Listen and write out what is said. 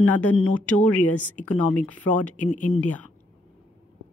Another notorious economic fraud in India.